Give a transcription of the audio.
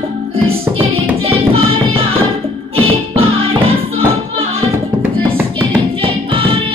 Kış gelince kar yağar, ilkbahar ya sonbahar. Kış gelince kar.